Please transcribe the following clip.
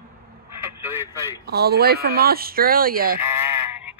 Show your face. All the way from Australia.